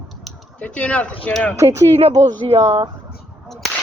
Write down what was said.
Tetiğini al, tetiğini al. Tetiği yine bozdu ya.